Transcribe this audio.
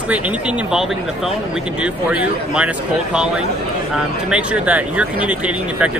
Anything involving the phone we can do for you, minus cold calling, to make sure that you're communicating effectively.